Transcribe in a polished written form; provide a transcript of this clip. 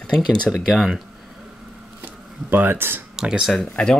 I think, into the gun. But like I said, I don't